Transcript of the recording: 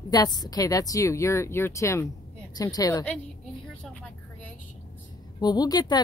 That's okay. That's you. You're Tim. Yeah. Tim Taylor. Well, and here's all my creations. Well, we'll get that.